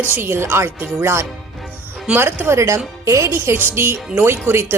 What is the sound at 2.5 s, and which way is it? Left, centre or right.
Speech, right.